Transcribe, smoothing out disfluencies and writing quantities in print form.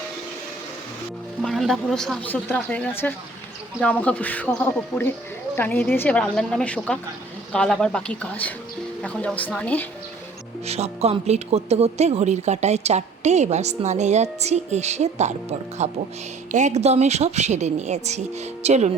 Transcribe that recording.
বারান্দা পুরো সাফ সুতরা হয়ে গেছে, জামা কাপড় সব উপরে টানিয়ে দিয়েছি। এবার আল্লাহর নামে শোকাক, কাল আবার বাকি কাজ। এখন যাবো স্নানে। সব কমপ্লিট করতে করতে ঘড়ির কাঁটায় 4টে। এবার স্নানে যাচ্ছি, এসে তারপর খাবো। একদমে সব সেরে নিয়েছি। চলুন।